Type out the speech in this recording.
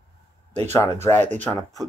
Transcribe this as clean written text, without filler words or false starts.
They trying to drag, they trying to put.